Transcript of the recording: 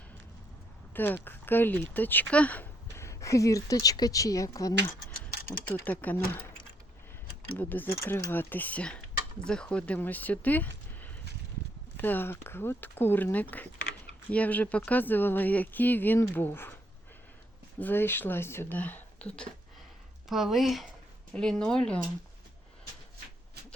Так, каліточка, хвірточка, чи як вона? Отут так вона буде закриватися. Заходимо сюди. Так, от курник. Я вже показувала, який він був. Зайшла сюди. Тут поли лінолеум.